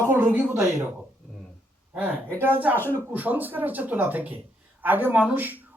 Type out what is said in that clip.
সকল রোগী বোধহয় এরকম। হ্যাঁ, এটা হচ্ছে আসলে কুসংস্কারের চেতনা থেকে। আগে মানুষ